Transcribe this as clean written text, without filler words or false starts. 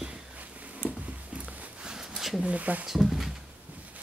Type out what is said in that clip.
Turn the button.